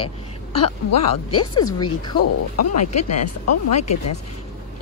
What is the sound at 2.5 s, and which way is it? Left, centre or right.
Speech, left.